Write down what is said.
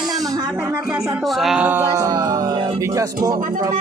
Na manghatag na ta sa to Sa bigas po from